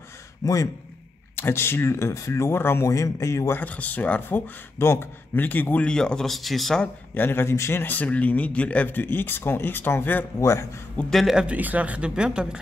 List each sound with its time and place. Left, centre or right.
0.4 s a man's voice: left
1.3 s speech: left
2.9 s speech: left
3.5 s speech: left
4.7 s speech: left
5.9 s speech: centre
7.2 s speech: left
7.8 s speech: left
10.4 s speech: left
11.1 s speech: centre
11.3 s speech: centre